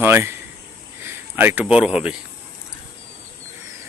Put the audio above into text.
হয় আর একটু বড় হবে।